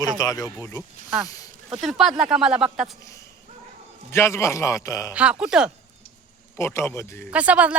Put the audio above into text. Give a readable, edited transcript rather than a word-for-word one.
परत आल्यावर बोलू. हा, पण तुम्ही पाजला का मला बघताच? गॅस भरला होता. हा, कुठं? पोटामध्ये. कसा भरला?